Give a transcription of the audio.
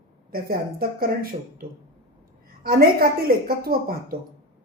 त्याचे अंतःकरण शोधतो, अनेकातील एकत्व पाहतो.